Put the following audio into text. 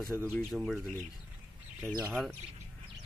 के बीच में बढ़त लेगी। हर।